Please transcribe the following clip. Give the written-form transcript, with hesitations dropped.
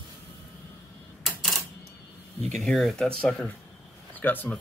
You can hear it. That sucker, it's got some